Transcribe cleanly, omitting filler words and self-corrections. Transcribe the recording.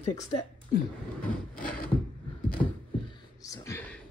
Fix that. So.